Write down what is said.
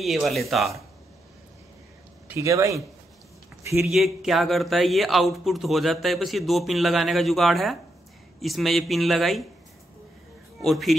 ये वाले तार, ठीक है भाई। फिर ये क्या करता है, ये आउटपुट हो जाता है, बस ये दो पिन लगाने का जुगाड़ है, इसमें ये पिन लगाई और फिर।